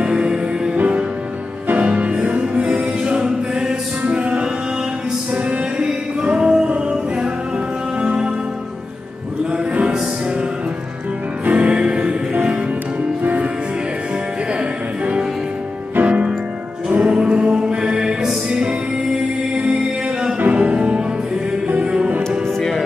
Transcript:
Me humillo ante su gran misericordia, por la gracia que encontré. Yo no merecí el amor que me dio.